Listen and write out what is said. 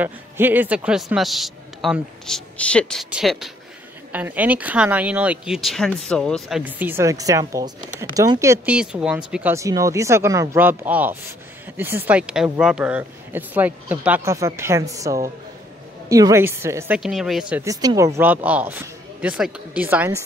Here is the Christmas shit tip. And any kind of, you know, like utensils, like these are examples. Don't get these ones because, you know, these are gonna rub off. This is like a rubber. It's like the back of a pencil. Eraser. It's like an eraser. This thing will rub off. This like design.